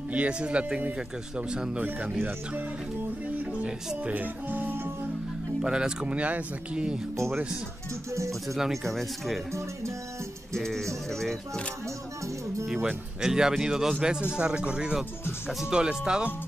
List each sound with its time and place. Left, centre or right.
0.1 s speech: right
3.6 s speech: centre
4.1 s music: right
5.6 s speech: centre
8.1 s speech: right
8.8 s speech: centre
10.5 s speech: centre
12.6 s speech: centre